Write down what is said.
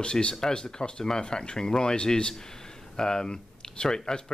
Is as the cost of manufacturing rises, as